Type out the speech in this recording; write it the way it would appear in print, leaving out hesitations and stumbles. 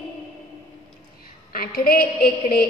આઠડે એકડે.